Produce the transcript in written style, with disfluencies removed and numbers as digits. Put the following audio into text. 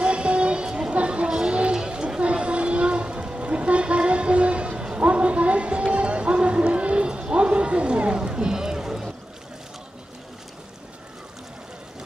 Cadete, mujer juvenil, mujer senior, mujer cadete, hombre cadete, hombre juvenil, hombre senior.